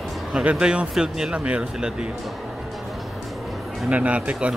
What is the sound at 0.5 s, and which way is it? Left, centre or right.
Speech, centre.